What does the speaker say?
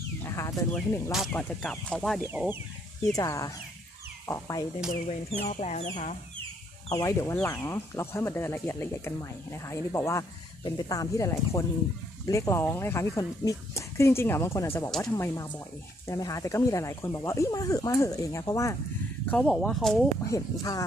นะคะเดินวนให้หนึ่งรอบก่อนจะกลับ เพราะว่าเดี๋ยวที่จะ ออกไปในบริเวณข้างนอกแล้วนะคะ เอาไว้เดี๋ยววันหลังเราค่อยมาเดินละเอียดละเอียดกันใหม่นะคะอย่างที่บอกว่าเป็นไปตามที่หลาย ๆ คนเรียกร้องนะคะมีคนมีคือจริงๆอ่ะบางคนอาจจะบอกว่าทำไมมาบ่อยใช่ไหมคะแต่ก็มีหลาย ๆ คนบอกว่าเอ้ยมาเหอะมาเหอะอย่างเงี้ยเพราะว่าเขาบอกว่าเขาเห็นพา